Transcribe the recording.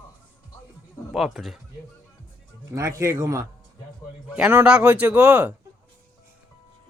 বাপরে। না খেয়ে ঘুমা। কেন ডাক হয়েছে গো?